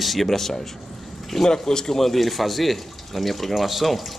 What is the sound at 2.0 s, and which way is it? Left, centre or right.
A man's voice, centre.